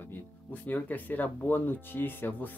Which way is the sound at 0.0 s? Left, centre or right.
Left.